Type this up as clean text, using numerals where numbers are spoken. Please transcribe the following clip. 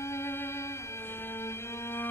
(no speech)